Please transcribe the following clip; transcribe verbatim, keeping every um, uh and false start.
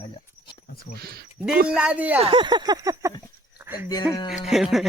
दिल ना दिया, दिल.